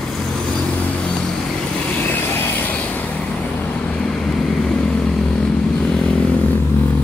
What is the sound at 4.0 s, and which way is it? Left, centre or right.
Vehicle, centre.